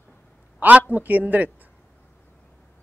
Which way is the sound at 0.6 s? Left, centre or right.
Right.